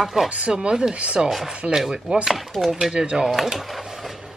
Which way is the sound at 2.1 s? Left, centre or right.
Right.